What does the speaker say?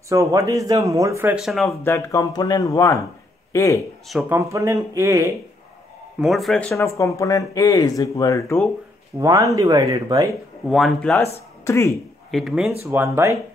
So what is the mole fraction of that component 1? A. So component A, mole fraction of component A is equal to 1 divided by 1 plus 3. It means 1 by